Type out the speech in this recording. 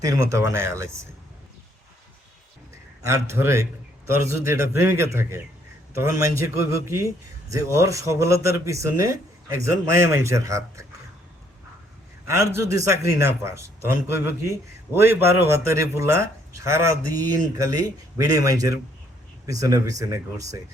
মতো বানায় আলাইছে। আর ধরে তোর যদি এটা প্রেমিকা থাকে, তখন মানুষে কইব কি যে ওর সফলতার পিছনে একজন মায়া মানুষের হাত থাকে। আর যদি চাকরি না পাস, তখন কইব কি ওই বারো ভাতারি পোলা সারাদিন খালি বেড়ে মানুষের পিছনে পিছনে ঘুরছে।